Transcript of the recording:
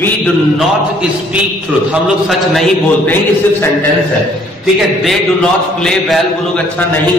We do not speak truth, हम लोग सच नहीं बोलते हैं, ये सिर्फ सेंटेंस है, ठीक है। They do not play well, वो लोग अच्छा नहीं।